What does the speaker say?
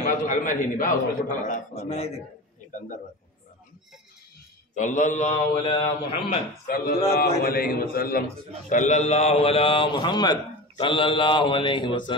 बाजू अलमारी नहीं बा, उसमें से उठा। एक अंदर रखो। सल्लल्लाहु अला मुहम्मद सल्लल्लाहु अलैहि वसल्लम, सल्लल्लाहु अला मुहम्मद सल्लल्लाहु अलैहि वसल्लम।